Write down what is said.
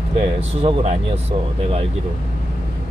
그래, 수석은 아니었어. 내가 알기로.